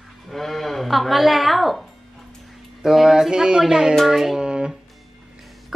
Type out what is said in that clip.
ออกมาแล้ว ตัวที่ ไหนดูสิคะตัวใหญ่ไหม หนึ่ง